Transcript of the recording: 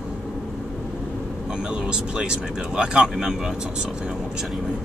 Or Melrose Place, maybe. Well, I can't remember. It's not the sort of thing I watch anyway.